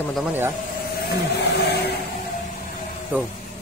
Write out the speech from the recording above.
Teman-teman ya. Tuh.